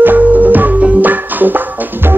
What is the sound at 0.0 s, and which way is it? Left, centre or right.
Music, right.